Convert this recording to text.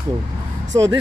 So this